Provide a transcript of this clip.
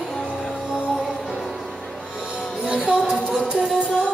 Η αγάπη ποτέ δεν θα.